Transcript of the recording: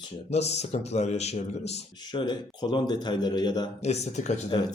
Nasıl sıkıntılar yaşayabiliriz? Şöyle kolon detayları ya da estetik açıdan. Evet.